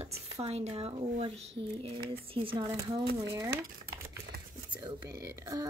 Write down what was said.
Let's find out what he is. He's not a homeware. Let's open it up.